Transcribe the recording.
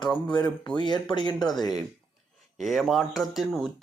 வெறுப்பு ஏற்படுகின்றது. ஏமாற்றத்தின்.